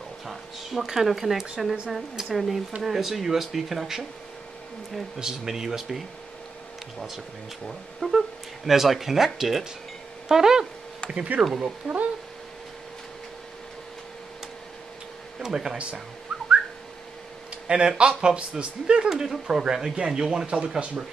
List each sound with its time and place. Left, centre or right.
0.3 s speech: centre
5.2 s speech: centre
7.6 s speech: centre
11.3 s speech: right
15.3 s speech: centre
16.3 s whistling: centre
17.6 s a man's voice: right
19.0 s speech: centre
19.4 s a man's voice: right